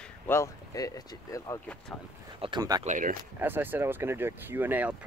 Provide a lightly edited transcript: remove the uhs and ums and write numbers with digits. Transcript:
Well, I'll give it time. I'll come back later. As I said, I was gonna do a Q&A. I'll